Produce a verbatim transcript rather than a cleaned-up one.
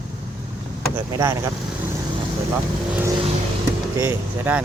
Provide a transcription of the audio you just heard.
เปิดไม่ได้นะครับ เปิดล็อก โอเคใช้ได้